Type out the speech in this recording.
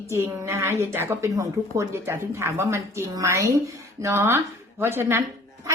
ริง ๆ นะคะยายจ๋าก็เป็นห่วงทุกคนยายจ๋าถึงถามว่ามันจริงไหมเนาะเพราะฉะนั้น